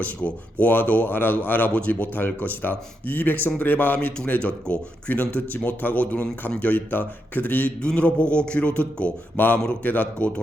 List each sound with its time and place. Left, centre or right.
0.6 s speech: left
7.8 s speech: left